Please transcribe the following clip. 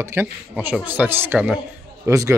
Экен, ошо статистиканы өзгөртүп.